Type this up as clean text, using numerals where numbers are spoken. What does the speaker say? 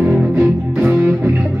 (no speech)